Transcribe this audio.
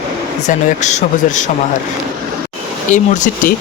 যেন এক সবুজের সমাহার। এই মসজিদটি।